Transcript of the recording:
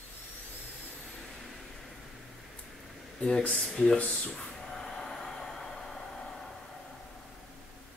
Et expire, souffle.